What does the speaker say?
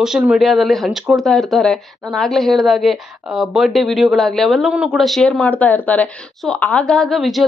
Social ಮೀಡಿಯಾದಲ್ಲಿ ಹಂಚ್ಕೊಳ್ತಾ ಇರ್ತಾರೆ. ನಾನು ಆಗಲೇ ಹೇಳಿದಾಗೆ ಬರ್ಡೇ ವಿಡಿಯೋಗಳಾಗಲಿ ಅವೆಲ್ಲವನ್ನು ಕೂಡ ಶೇರ್ ಮಾಡ್ತಾ ಇರ್ತಾರೆ. ಸೊ ಆಗಾಗ ವಿಜಯ.